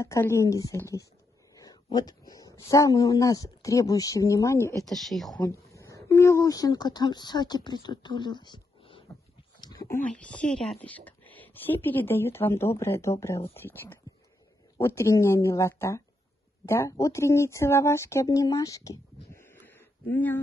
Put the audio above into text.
Колени залезть. Вот самый у нас требующий внимания — это Шейхунь. Милусенька там Сати притутулилась. Ой, все рядышком. Все передают вам доброе-доброе утречко. Утренняя милота. Да, утренние целовашки, обнимашки.